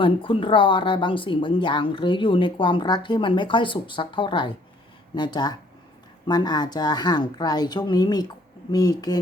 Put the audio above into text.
มือนคุณรออะไรบางสิ่งบางอย่าง หรืออยู่ในความรักที่มันไม่ค่อยสุขสักเท่าไหร่ นะจ๊ะ มันอาจจะห่างไกลช่วงนี้มีเกณฑ์